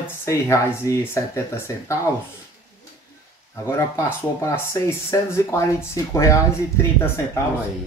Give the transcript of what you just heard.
R$ 6,70. Agora passou para R$ 645,30.